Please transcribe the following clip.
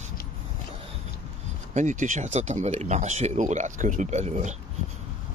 Mennyit is játszottam vele? Egy másfél órát körülbelül.